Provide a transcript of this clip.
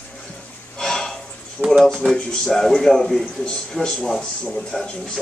So what else makes you sad? We gotta be, because Chris wants some attention. So.